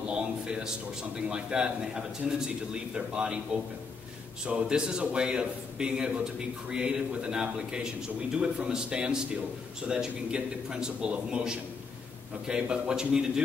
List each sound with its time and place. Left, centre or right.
0.1 s a sound: centre
1.3 s a man's voice: centre
4.5 s a man's voice: centre